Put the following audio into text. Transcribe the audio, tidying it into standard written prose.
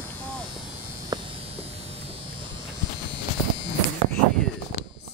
There she is.